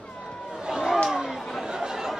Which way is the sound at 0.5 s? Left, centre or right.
Centre.